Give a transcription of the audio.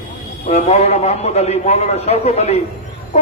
Maulana Mohammad Ali, Maulana Shawkat Ali.